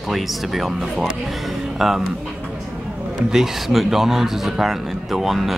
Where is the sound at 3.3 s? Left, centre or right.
Centre.